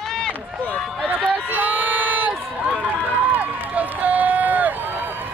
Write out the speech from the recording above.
Let's go, Stars! Go Stars!